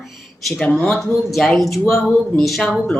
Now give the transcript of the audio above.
সেটা মদ হোক, যাই জুয়া হোক, নেশা হোক।